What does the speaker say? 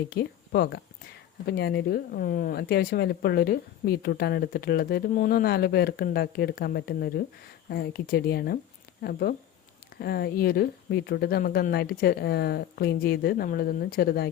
പോകാം. അപ്പോൾ ഞാനൊരു അത്യാവശ്യം വലിപ്പമുള്ളൊരു ബീട്രൂട്ടാണ് എടുത്തിട്ടുള്ളത്. ഒരു 3-4 പേർക്ക് ഉണ്ടാക്കിയെടുക്കാൻ പറ്റുന്നൊരു കിച്ചടിയാണ്. അപ്പോൾ ഈ ഒരു ബീട്രൂട്ട് നമുക്ക് നന്നായിട്ട് ക്ലീൻ ചെയ്ത് നമ്മളിതൊന്ന് ചെറുതാക്കി.